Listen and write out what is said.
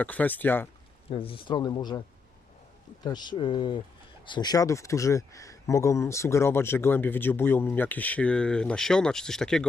Kwestia ze strony może też sąsiadów, którzy mogą sugerować, że gołębie wydziobują im jakieś nasiona czy coś takiego.